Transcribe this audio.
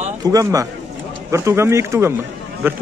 Tuganmi? Bir tuganmi, ikki tuganmi? Bir.